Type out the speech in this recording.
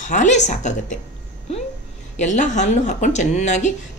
ಹಾಲೇ ಸಾಕಾಗುತ್ತೆ. ಎಲ್ಲ ಹಾಲನ್ನು ಹಾಕ್ಕೊಂಡು ಚೆನ್ನಾಗಿ.